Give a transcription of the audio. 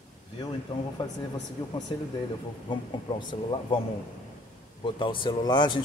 Viu? Então eu vou seguir o conselho dele. Vamos comprar um celular, vamos botar o celular, a gente.